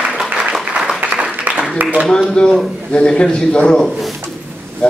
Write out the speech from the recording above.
Ante el comando del Ejército Rojo.